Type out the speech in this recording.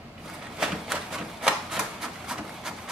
(no speech)